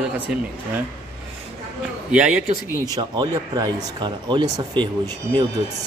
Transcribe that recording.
Aquecimento, né? E aí aqui é o seguinte, ó, olha pra isso, cara. Olha essa ferrugem, meu Deus do céu.